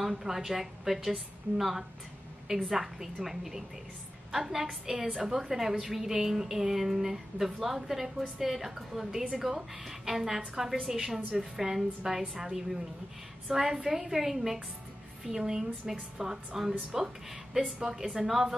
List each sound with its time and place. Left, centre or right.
0.1 s a woman's voice: centre
4.6 s a woman's voice: centre